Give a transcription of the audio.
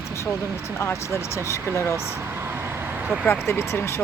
Olduğum bütün ağaçlar için şükürler olsun. Toprakta bitirmiş.